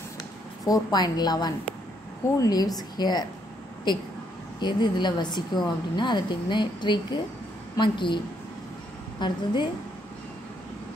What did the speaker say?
4.11. Who lives here? Tick. எது இதில் வசிக்கும் அப்படின்னா அதை டிக்னா ட்ரீக்கு மங்கி. அடுத்தது.